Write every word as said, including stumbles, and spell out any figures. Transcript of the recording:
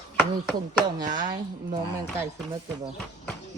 มือคงเจ้าหงายมองแมงไก่สิมดจะบ่